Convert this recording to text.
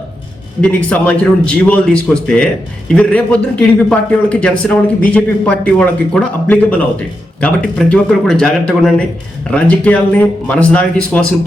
దీనికి సంబంధించినటువంటి జీవోలు తీసుకొస్తే ఇవి రేపొద్దున టీడీపీ పార్టీ వాళ్ళకి, జనసేన వాళ్ళకి, బీజేపీ పార్టీ వాళ్ళకి కూడా అప్లికబుల్ అవుతాయి. కాబట్టి ప్రతి ఒక్కరు కూడా జాగ్రత్తగా ఉండండి. రాజకీయాల్ని మనసు దాకా తీసుకోవాల్సిన.